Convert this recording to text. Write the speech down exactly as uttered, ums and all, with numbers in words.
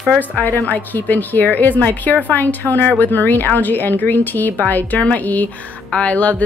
First item I keep in here is my purifying toner with marine algae and green tea by Derma E. I love this.